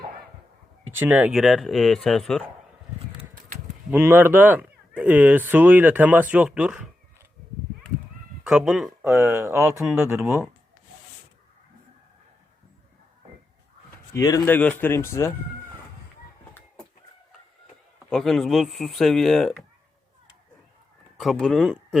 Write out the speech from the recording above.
içine girer sensör. Bunlarda sıvıyla temas yoktur. Kabın altındadır bu. Yerinde göstereyim size. Bakınız, bu su seviye kabının.